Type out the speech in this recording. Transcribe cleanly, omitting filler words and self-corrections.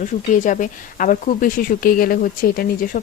শুকিয়ে যাবে, আবার খুব বেশি শুকিয়ে গেলে হচ্ছে এটা নিজস্ব।